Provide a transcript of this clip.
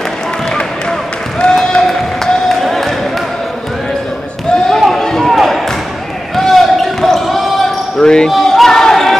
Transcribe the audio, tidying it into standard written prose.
3.